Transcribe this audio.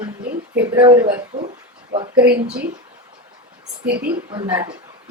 నుండి ఫిబ్రవరి వరకు వక్రించి స్థితి ఉన్నది.